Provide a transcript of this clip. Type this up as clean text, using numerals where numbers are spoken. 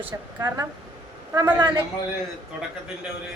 കാരണം റമദാൻ നമ്മളൊരു തുടക്കത്തിന്റെ ഒരു.